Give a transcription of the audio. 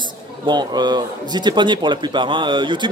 Bon, vous n'étiez pas nés pour la plupart, hein. YouTube.